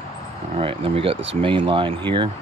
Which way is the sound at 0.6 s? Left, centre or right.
Right.